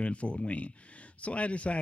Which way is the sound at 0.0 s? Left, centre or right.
Left.